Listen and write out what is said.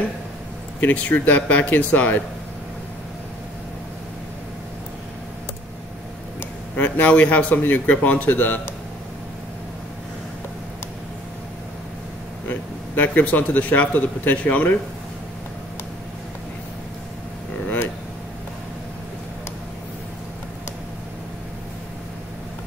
You can extrude that back inside. Right, now we have something to grip onto the... Right, that grips onto the shaft of the potentiometer. Alright.